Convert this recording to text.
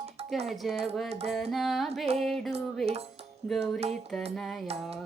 ಗಜವದನ ಬೇಡುವೆ ಗೌರಿತನಯ.